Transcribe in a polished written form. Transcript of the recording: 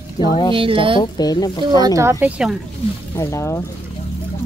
Nó cho bố bé nó bố cái này. Cho bé chồng. Hello.